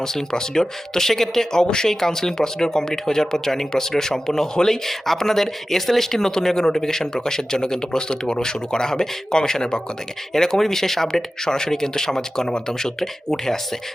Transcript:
Counselling procedure. তো সেক্ষেত্রে অবশ্যই counselling procedure complete হয়ে যাওয়ার পর জয়েনিং প্রসিডিওর সম্পূর্ণ হলেই আপনাদের এসএলএসটির নতুন নিয়োগের নোটিফিকেশন প্রকাশের জন্য কিন্তু প্রস্তুতি পর্ব শুরু করা হবে কমিশনের পক্ষ থেকে। এরকমই বিশেষ আপডেট সরাসরি কিন্তু সামাজিক গণমাধ্যম সূত্রে উঠে আসছে।